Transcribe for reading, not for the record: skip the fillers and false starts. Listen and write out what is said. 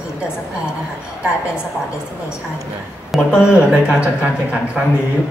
หินเดอะสแควร์นะคะกลายเป็น sport destination ค่ะ โปรโมเตอร์ในการจัดการแข่งขันครั้งนี้